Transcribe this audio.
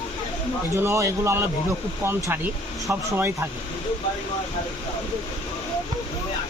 এই জন্য এগুলো আমরা ভিডিও খুব কম ছাড়ি, সব সময় থাকে।